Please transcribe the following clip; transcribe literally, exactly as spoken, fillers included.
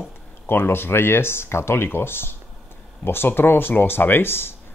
con los Reyes Católicos? ¿Vosotros lo sabéis?